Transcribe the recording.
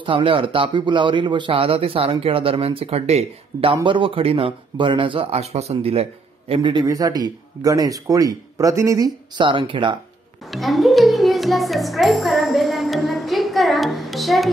थांबल्यावर तापी पुलावरील व शहादा ते सारंगखेडा दरम्यानचे खड्डे डांबर व खडीनं भरण्याचं आश्वासन दिलंय. एमडीटीव्हीसाठी गणेश कोळी, प्रतिनिधी, सारंगखेडा. MDTV न्यूजला सबस्क्राईब करा, बेल आयकॉनला क्लिक करा, शेअर.